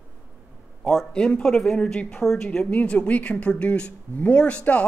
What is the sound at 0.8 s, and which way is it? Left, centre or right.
Speech, centre.